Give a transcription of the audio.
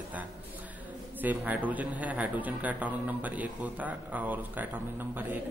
है। Same hydrogen है, hydrogen का एटॉमिक नंबर 1 होता है और उसका एटॉमिक नंबर 1।